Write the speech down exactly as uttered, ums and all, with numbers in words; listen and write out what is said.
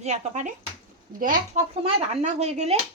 একেবারে গ্যাস সবসময় রান্না হয়ে গেলে।